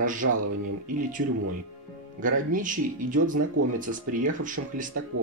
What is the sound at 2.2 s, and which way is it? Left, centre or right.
Speech, right.